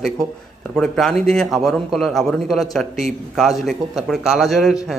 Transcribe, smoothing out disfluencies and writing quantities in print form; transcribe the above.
লেখো। তারপরে প্রাণীদেহে আবরণী কলার 4টি কাজ লেখো। তারপরে কালাজ্বরের